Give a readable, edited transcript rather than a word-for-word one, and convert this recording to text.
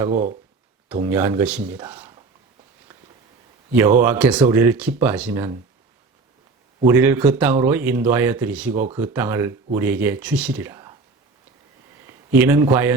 하고 독려한 것입니다. 여호와께서 우리를 기뻐하시면 우리를 그 땅으로 인도하여 들이시고 그 땅을 우리에게 주시리라. 이는 과연